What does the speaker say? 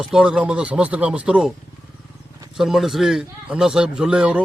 ಬಸ್ತವಾಡ ಗ್ರಾಮದ ಸಮಸ್ತ ಗ್ರಾಮಸ್ಥರು ಸನ್ಮಾನ್ಯ ಶ್ರೀ ಅಣ್ಣಾ ಸಾಹೇಬ್ ಜೊಲ್ಲೆ ಅವರು.